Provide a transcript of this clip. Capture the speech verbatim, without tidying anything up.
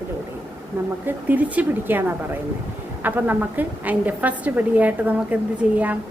നമുക്ക് തിരിച്ചു പിടിക്കാന്നാണ് പറയുന്നത്. അപ്പം നമുക്ക് അതിന്റെ ഫസ്റ്റ് പടിയായിട്ട് നമുക്ക് എന്ത് ചെയ്യാം?